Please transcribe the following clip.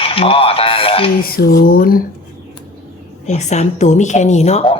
อ๋อ เท่านั้นแหละ 40 เลขสามตัวมีแค่นี้เนาะ